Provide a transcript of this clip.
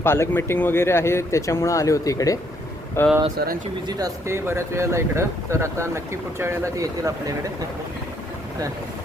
पालक मीटिंग वगैरे आहे, त्याच्यामुळं आले होते इकडे. सरांची विजिट असते बऱ्याच वेळेला इकडं, तर आता नक्की पुढच्या वेळेला ते येतील आपल्याकडे.